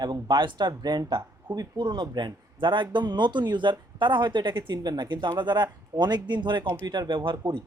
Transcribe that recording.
এবং বায়োস্টার ব্র্যান্ডটা খুবই পুরনো ব্র্যান্ড। যারা একদম নতুন ইউজার তারা হয়তো এটাকে চিনবেন না, কিন্তু আমরা যারা অনেক দিন ধরে কম্পিউটার ব্যবহার করি।